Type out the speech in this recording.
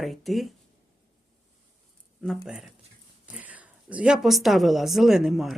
Перейти наперед. Я поставила зелений маркер.